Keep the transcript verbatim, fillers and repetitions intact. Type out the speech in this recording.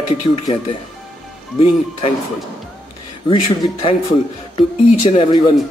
Gratitude कहते हैं, being thankful. We should be thankful to each and every one.